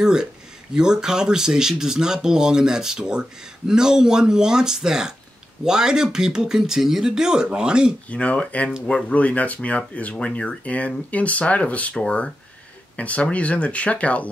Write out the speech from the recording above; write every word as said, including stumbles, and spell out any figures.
It. Your conversation does not belong in that store. No one wants that. Why do people continue to do it, Ronnie? You know, and what really nuts me up is when you're in inside of a store and somebody's in the checkout